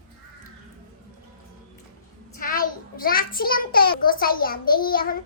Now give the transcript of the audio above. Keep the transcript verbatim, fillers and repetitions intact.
ছাই রাখছিলাম তো গোছাইয়া, দেখি এখন।